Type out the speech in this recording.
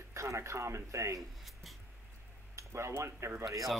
Kind of common thing. But I want everybody else.